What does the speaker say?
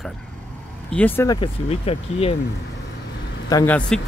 Y esta es la que se ubica aquí en Tangancícuaro.